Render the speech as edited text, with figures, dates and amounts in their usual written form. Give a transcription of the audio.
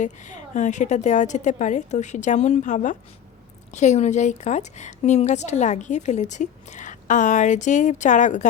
সেটা দেওয়া যেতে পারে। তো যেমন ভাবা সেই অনুযায়ী কাজ। নিম গাছটা লাগিয়ে ফেলেছি। আর যে চারা।